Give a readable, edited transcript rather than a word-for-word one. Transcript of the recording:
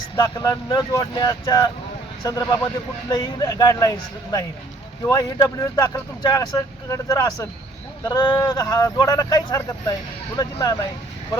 दाखला न जोडण्याच्या संदर्भामध्ये कुठलंही गाईडलाईन्स नाही किंवा EWS दाखला तुमच्या असं कडे जर असेल तर हा जोडायला काहीच हरकत नाही, कुणाची ना नाही.